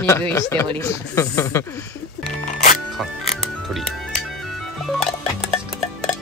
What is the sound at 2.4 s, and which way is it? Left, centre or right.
Music, left.